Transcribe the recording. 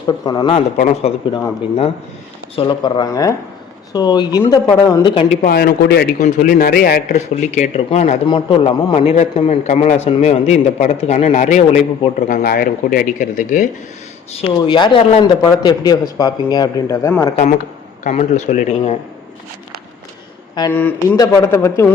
Expect பண்ணோன்னா அந்த படம் சொதப்பிடும் அப்படின்னு தான் சொல்லப்படுறாங்க. ஸோ இந்த படம் வந்து கண்டிப்பாக 1000 கோடி அடிக்கும்னு சொல்லி நிறைய ஆக்டர்ஸ் சொல்லி கேட்டிருக்கோம். அண்ட் அது மட்டும் இல்லாமல் மணிரத்னம் அண்ட் கமல்ஹாசனுமே வந்து இந்த படத்துக்கான நிறைய உழைப்பு போட்டிருக்காங்க 1000 கோடி அடிக்கிறதுக்கு. ஸோ யார் யாரெல்லாம் இந்த படத்தை எஃப்டிஎஃப்எஸ் பார்ப்பீங்க அப்படின்றத மறக்காமல் கமெண்ட்டில் சொல்லிடுங்க. அண்ட் இந்த படத்தை பற்றி.